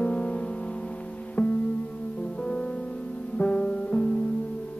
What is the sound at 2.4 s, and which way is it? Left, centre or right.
Music, left.